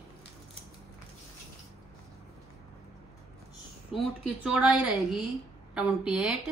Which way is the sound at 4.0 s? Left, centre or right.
Centre.